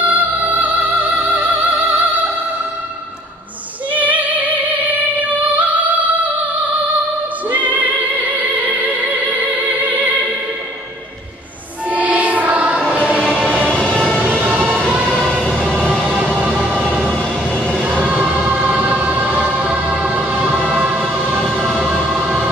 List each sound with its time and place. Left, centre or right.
0.0 s music: right
3.9 s music: right
7.4 s music: right
11.9 s music: right
12.9 s music: left
14.4 s music: right
15.2 s music: left
17.8 s music: right
21.4 s music: centre